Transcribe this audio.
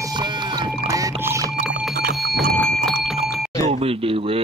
Serve, bitch.